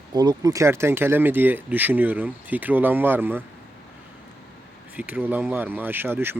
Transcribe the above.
Oluklu kertenkele mi diye düşünüyorum. Fikri olan var mı? Fikri olan var mı? Aşağı düşme.